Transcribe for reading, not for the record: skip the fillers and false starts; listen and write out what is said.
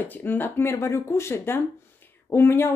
Например, варю кушать, да, у меня.